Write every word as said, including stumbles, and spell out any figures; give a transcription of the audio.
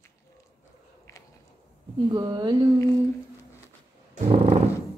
Golu.